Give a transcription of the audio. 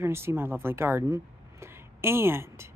You're going to see my lovely garden. And